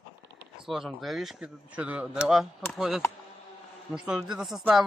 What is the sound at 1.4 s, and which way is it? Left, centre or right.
A man's voice, centre.